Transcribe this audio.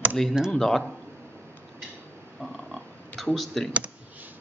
List ហ្នឹង dot to string។